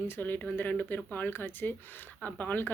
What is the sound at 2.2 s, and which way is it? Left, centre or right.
Speech, left.